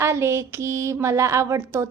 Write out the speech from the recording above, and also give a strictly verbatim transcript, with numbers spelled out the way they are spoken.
आले की मला आवडतो.